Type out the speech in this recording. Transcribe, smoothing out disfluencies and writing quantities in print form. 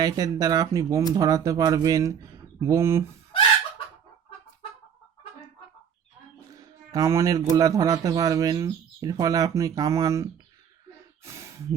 লাইটের দ্বারা আপনি বোম ধরাতে পারবেন, বোম কামানের গোলা ধরাতে পারবেন। এর ফলে আপনি কামান।